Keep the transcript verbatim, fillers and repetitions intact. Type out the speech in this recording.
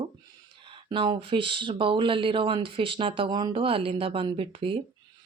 ನಾವು ಫಿಶ್ ಬೌಲಲ್ಲಿರೋ ಒಂದು ಫಿಶ್ನ ತಗೊಂಡು ಅಲ್ಲಿಂದ ಬಂದುಬಿಟ್ವಿ.